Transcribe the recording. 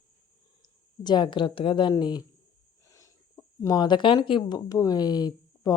జాగ్రత్తగా దాన్ని మోదకానికి.